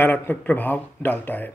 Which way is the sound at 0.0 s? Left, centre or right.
Left.